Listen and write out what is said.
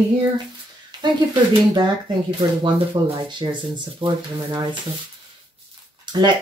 Here. Thank you for being back. Thank you for the wonderful like, shares, and support, Gemini. So let